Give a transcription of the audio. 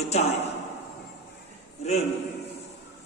Bătaie, răni.